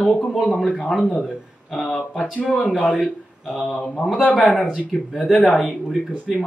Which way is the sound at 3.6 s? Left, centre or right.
Left.